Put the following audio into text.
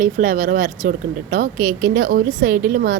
ഈ ഫ്ലവർ വരച്ചു കൊടുക്കുന്നുണ്ട് കേട്ടോ. കേക്കിന്റെ ഒരു സൈഡിൽ മാത്രം.